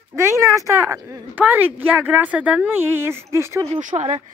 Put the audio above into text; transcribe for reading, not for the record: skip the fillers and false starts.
Găina asta pare ea grasă, dar nu e, este destul de ușoară.